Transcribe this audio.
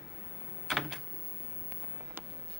(no speech)